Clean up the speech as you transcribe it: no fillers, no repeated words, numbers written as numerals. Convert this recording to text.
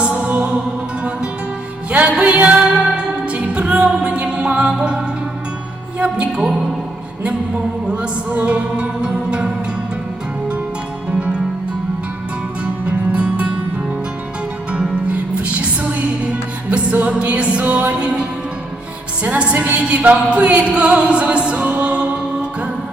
Слова. Якби я ті промені мала, я б ніколи не мовила слова. Ви щасливі, високі зорі, все на світі вам видко звисока.